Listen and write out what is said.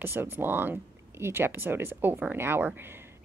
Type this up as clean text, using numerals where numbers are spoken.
Episodes long. Each episode is over an hour.